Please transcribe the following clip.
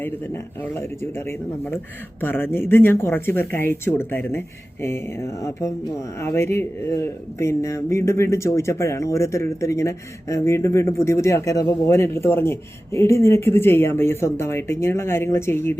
തന്നെ ഉള്ള ഒരു ജ്വല്ലറിയിൽ നിന്ന് നമ്മൾ പറഞ്ഞ് ഇത് ഞാൻ കുറച്ച് പേർക്ക് അയച്ചു കൊടുത്തായിരുന്നേ. അപ്പം അവർ പിന്നെ വീണ്ടും വീണ്ടും ചോദിച്ചപ്പോഴാണ് ഓരോരുത്തരോരുത്തരിങ്ങനെ വീണ്ടും വീണ്ടും പുതിയ പുതിയ ആൾക്കാർ. അപ്പോൾ മോൻ എന്റെ അടുത്ത് പറഞ്ഞേ, എടി നിനക്കിത് ചെയ്യാൻ വയ്യ സ്വന്തമായിട്ട്, ഇങ്ങനെയുള്ള കാര്യങ്ങൾ ചെയ്യടി.